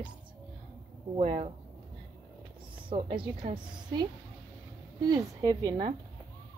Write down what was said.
Well. So as you can see, this is heavy now.